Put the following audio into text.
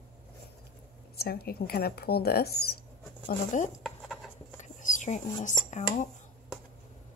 So you can kind of pull this a little bit, kind of straighten this out.